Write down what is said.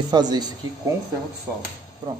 Fazer isso aqui com ferro de solda. Pronto.